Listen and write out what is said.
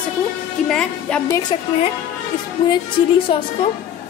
सकूं कि मैं, आप देख सकते हैं इस पूरे चिली सॉस को।